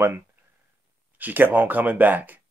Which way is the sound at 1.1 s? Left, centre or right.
Right.